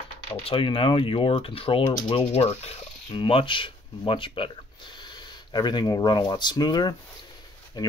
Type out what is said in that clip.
I will tell you now, your controller will work much, much better. Everything will run a lot smoother, and